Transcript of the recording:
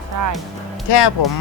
ใช่ แค่ผม